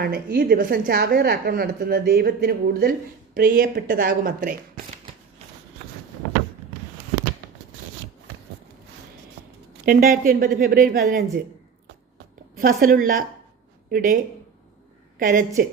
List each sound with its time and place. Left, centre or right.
0.0 s a woman's voice: right
9.8 s a woman's voice: right
12.5 s a woman's voice: right
15.2 s a woman's voice: right